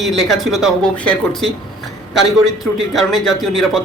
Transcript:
লেখা ছিল তা হুবহু শেয়ার করছি। কারিগরি ত্রুটির কারণে জাতীয় নিরাপত্তা।